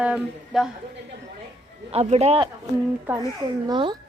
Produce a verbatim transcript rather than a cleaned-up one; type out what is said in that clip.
ദാ അവിടെ ഉം, കണിക്കൊന്ന.